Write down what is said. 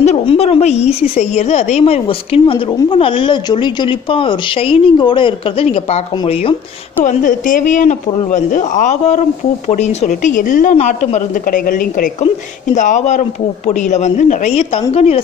வந்து ரொம்ப ரொம்ப ஈஸி செய்யறது. அதே மாதிரி உங்கள் ஸ்கின் வந்து ரொம்ப நல்ல ஜொலி ஜொலிப்பாக ஒரு ஷைனிங்கோடு இருக்கிறத நீங்கள் பார்க்க முடியும். இது வந்து தேவையான பொருள் வந்து ஆவாரம் பூ பொடின்னு சொல்லிட்டு எல்லா நாட்டு மருந்து கடைகள்லையும் கிடைக்கும். இந்த ஆவாரம் பூ பொடியில் வந்து நிறைய தங்க நிற